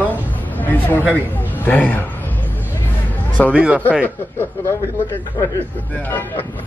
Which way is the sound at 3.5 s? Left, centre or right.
Centre.